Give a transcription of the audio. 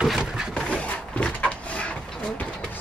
(no speech)